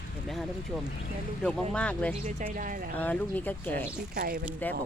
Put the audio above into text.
เห็นไหมคะท่านผู้ชม ดกมากๆเลย นี่ก็ใช้ได้แล้ว เออลูกนี้ก็แก่ ที่ใครมัน แต่บอก